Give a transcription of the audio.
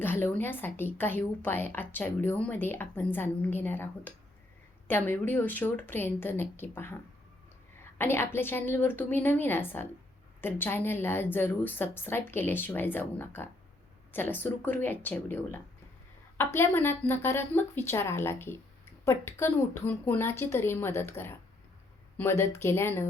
घालवण्यासाठी काही उपाय आजच्या व्हिडिओमध्ये आपण जाणून घेणार आहोत, त्यामुळे व्हिडिओ शेवटपर्यंत नक्की पहा. आणि आपल्या चॅनलवर तुम्ही नवीन असाल तर चॅनलला जरूर सबस्क्राईब केल्याशिवाय जाऊ नका. चला सुरू करूया आजच्या व्हिडिओला. आपल्या मनात नकारात्मक विचार आला की पटकन उठून कोणाची तरी मदत करा. मदत केल्यानं